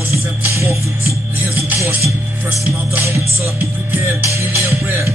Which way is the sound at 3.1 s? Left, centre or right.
Right.